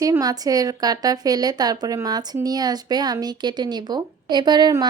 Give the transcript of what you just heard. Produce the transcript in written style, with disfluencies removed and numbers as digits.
মাছের কাঁটা ফেলে তারপরে মাছ নিয়ে আসবে, আমি কেটে নিব। এবারের।